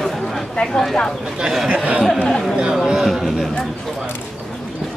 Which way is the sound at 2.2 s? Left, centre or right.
Centre.